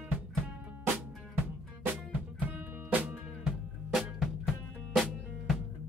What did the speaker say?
(no speech)